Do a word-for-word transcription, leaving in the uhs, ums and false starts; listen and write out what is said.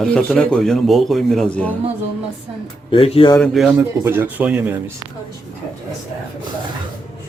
Katına koy canım, bol koyun biraz ya. Olmaz olmaz sen Belki yarın kıyamet kopacak, son yemeğimiz. Karışma. Estağfurullah.